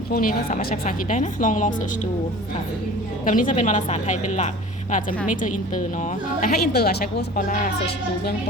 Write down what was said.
พวกนี้ก็สามารถใช้ภาษาอังกฤษได้นะ ลอง search ดูค่ะ แต่วันนี้จะเป็นวารสารไทยเป็นหลักอาจจะไม่เจออินเตอร์เนาะ แต่ถ้าอินเตอร์อะใช้ Google Scholar search ดูเบื้องต้น.